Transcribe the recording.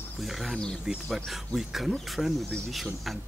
We run with it, but we cannot run with the vision.